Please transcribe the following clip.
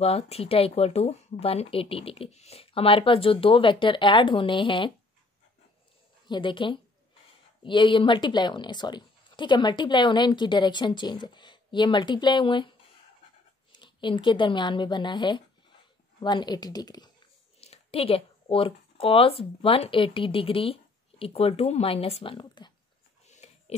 Theta equal to 180 degree. हमारे पास जो दो वेक्टर ऐड होने हैं, ये देखें, ये मल्टीप्लाई होने हैं, सॉरी, ठीक है, मल्टीप्लाई होने हैं, इनकी डायरेक्शन चेंज है, ये मल्टीप्लाई हुए, इनके दरमियान में बना है 180 डिग्री, ठीक है। और cos 180 degree equal to -1 होता है।